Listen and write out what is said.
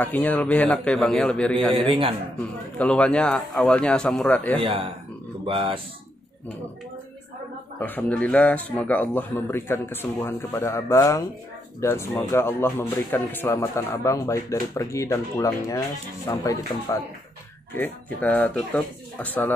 Kakinya lebih enak ya Bang ya, lebih ringan ya. Ringan. Keluhannya awalnya asam urat ya. Iya, kebas. Alhamdulillah, semoga Allah memberikan kesembuhan kepada Abang dan semoga Allah memberikan keselamatan Abang baik dari pergi dan pulangnya sampai di tempat. Oke, kita tutup. Assalamualaikum.